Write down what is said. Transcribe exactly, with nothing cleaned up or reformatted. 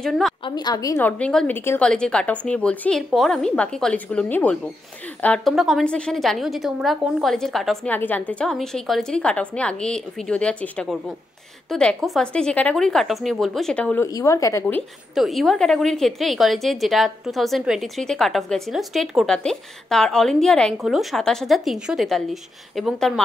জন্য আমি আগেই নর্থ বেঙ্গল মেডিকেল কলেজের কাট অফ নিয়ে বলছি, এরপর আমি বাকি কলেজগুলো নিয়ে বলবো। আর তোমরা কমেন্ট সেকশানে জানিও যে তোমরা কোন কলেজের কাট অফ নিয়ে আগে জানতে চাও, আমি সেই কলেজেরই কাট অফ নিয়ে আগে ভিডিও দেওয়ার চেষ্টা করব। তো দেখো, ফার্স্টে যে ক্যাটাগরির কাট অফ নিয়ে বলবো সেটা হলো ইউআর ক্যাটাগরি। তো ইউআর ক্যাটাগরির ক্ষেত্রে এই কলেজে যেটা two thousand twenty থ্রিতে কাট অফ গেছিলো স্টেট কোটাতে, তার all India rank হলো সাতাশ হাজার তিনশো তেতাল্লিশ এবং তার।